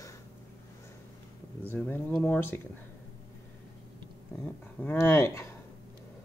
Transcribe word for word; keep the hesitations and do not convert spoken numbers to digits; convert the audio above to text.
Zoom in a little more so you can. Yeah. All right.